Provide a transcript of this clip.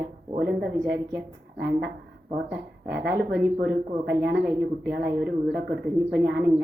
ഓലെന്താ വിചാരിക്കുക? വേണ്ട, പോട്ടെ. ഏതായാലും ഇപ്പോൾ ഇനിയിപ്പോൾ ഒരു കല്യാണം കഴിഞ്ഞ് കുട്ടികളായി ഒരു വീടൊക്കെ എടുത്ത് ഇനിയിപ്പോൾ ഞാൻ.